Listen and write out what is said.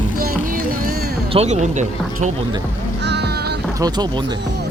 그 아니면은 저게 뭔데? 저거 뭔데? 아 저거 뭔데?